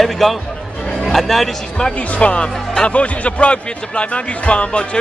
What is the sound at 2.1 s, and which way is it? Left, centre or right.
Speech, left.